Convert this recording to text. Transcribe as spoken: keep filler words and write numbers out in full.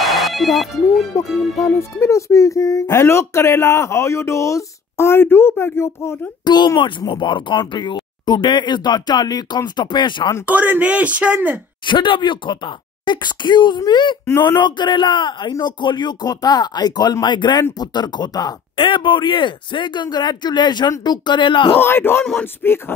Good afternoon, Buckingham Palace, Camilla speaking. Hello, Karela, how you does? I do beg your pardon. Too much Mubarak to you. Today is the Charlie constipation. Coronation! Shut up, you Khota. Excuse me? No, no, Karela. I no call you Khota. I call my grandputter Khota. Hey, Borie, say congratulations to Karela. No, I don't want speaker.